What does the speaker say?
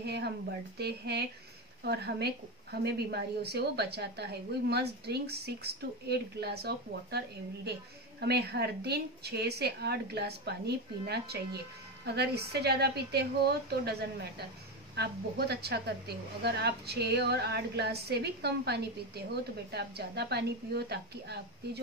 हैं, हम बढ़ते हैं और हमें बीमारियों से वो बचाता है। We must drink 6 to 8 glass of water every day. हमें हर दिन 6 से 8 ग्लास पानी पीना चाहिए। अगर इससे ज़्यादा पीते हो तो डजेंट मैटर, आप बहुत अच्छा करते हो। अगर आप 6 और 8 ग्लास से भी कम पानी पीते हो तो बेटा आप ज़्यादा पानी पियो ताकि आपकी जो